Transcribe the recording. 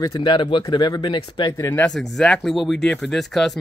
Than that of what could have ever been expected, and that's exactly what we did for this customer.